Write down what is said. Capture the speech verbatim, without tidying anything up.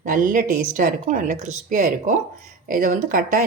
நல்ல டேஸ்ட்டாக இருக்கும், நல்ல கிறிஸ்பியாக இருக்கும். இதை வந்து கட்டாயம்.